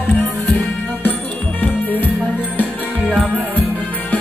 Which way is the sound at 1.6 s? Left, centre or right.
Left.